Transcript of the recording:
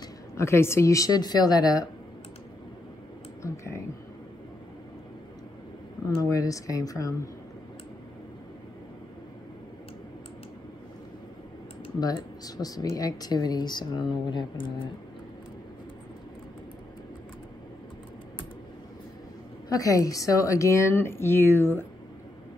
Okay, so you should fill that up. Okay. I don't know where this came from, but it's supposed to be activities. I don't know what happened to that. Okay, so again, you